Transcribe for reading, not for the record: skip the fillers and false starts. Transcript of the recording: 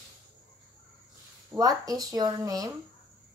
What is your name?